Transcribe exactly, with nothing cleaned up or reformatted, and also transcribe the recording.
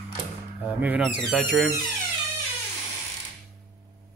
Uh, moving on to the bedroom.